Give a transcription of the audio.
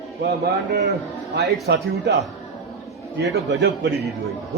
પણ અમારા અંદર આ એક સાથી ઉતા, તે તો ગજબ કરી દીધું.